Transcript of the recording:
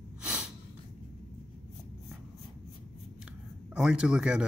I like to look at